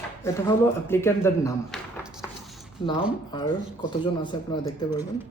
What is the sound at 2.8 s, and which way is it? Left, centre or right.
A man's voice, centre.